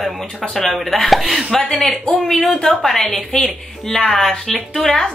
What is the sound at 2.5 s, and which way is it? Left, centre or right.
A woman's voice, centre.